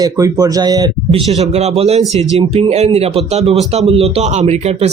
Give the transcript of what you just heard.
একই পর্যায়ের। বিশেষজ্ঞরা বলেন, শি জিনপিং এর নিরাপত্তা ব্যবস্থা মূলত আমেরিকার।